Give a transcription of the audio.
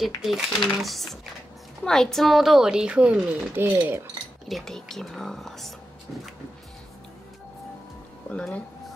入れていきます。まあいつも通り風味で入れていきます。このね。